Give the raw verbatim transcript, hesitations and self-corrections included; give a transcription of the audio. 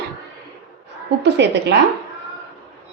உப்பு சேர்த்துக்கலாம்.